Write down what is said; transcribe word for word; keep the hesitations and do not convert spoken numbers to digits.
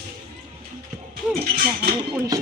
হুম, পরিষ্কার।